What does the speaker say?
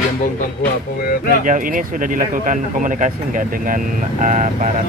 Sejauh ini sudah dilakukan komunikasi nggak dengan para